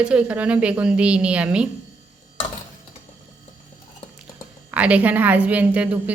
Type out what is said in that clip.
ওই কারণে বেগুন দিইনি আমি। আর এখানে হাজবেন্ডের 2 পিস।